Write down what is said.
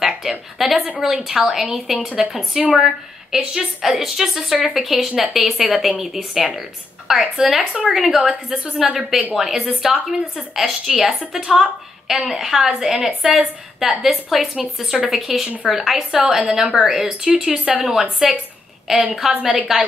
Effective. That doesn't really tell anything to the consumer. It's just a certification that they say that they meet these standards. All right, so the next one we're gonna go with, because this was another big one, is this document that says SGS at the top, and it says that this place meets the certification for ISO, and the number is 22716, and cosmetic